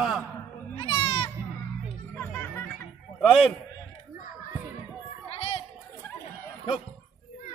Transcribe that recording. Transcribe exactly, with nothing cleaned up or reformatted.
Terakhir. Yuk.